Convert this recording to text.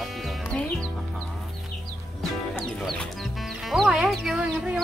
Sí. Ajá. Y Lorena. Oh, allá se quedó en el río.